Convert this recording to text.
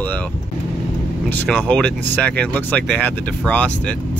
Though. I'm just gonna hold it in second. Looks like they had to defrost it.